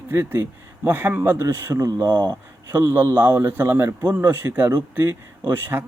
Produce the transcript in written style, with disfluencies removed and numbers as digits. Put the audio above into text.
স্বীকৃতি, মোহাম্মদ রাসুলুল্লাহ সাল্লাল্লাহু আলাইহি সাল্লামের পূর্ণ স্বীকারোক্তি ও।